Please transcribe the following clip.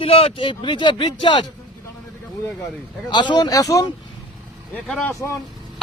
এই ব্রিজের bridge charge. আসুন আসুন, এখানে আসুন।